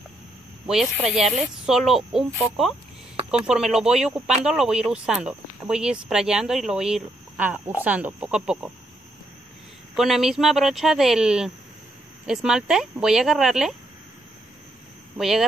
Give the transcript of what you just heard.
Voy a sprayarle solo un poco. Conforme lo voy ocupando, lo voy a ir usando. Voy a ir sprayando y lo voy a ir usando poco a poco. Con la misma brocha del esmalte voy a agarrarle. Voy a